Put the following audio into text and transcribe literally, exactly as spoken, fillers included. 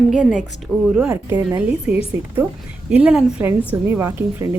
ನಮಗೆ ನೆಕ್ಸ್ಟ್ ಊರು ಅರ್ಕೆರೆನಲ್ಲಿ ಸೀಟ್ ಸಿಕ್ತು. ಇಲ್ಲ ನನ್ನ friend Sumi, walking friend.